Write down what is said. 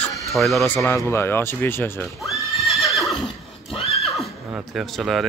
Toylar olsangiz bo'ladi. Yoshi 5 yashar. Mana tuyoqchalari.